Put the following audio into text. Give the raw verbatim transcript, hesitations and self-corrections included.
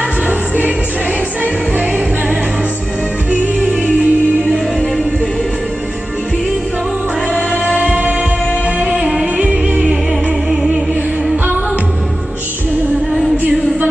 Just keep chasing pavements, even if it leads nowhere. Oh, should I give up?